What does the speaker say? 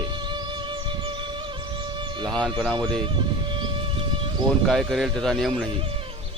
लहानपणामध्ये कोण काय करेल त्याचा नियम नाही.